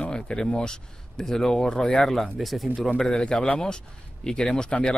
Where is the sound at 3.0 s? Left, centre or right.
Centre.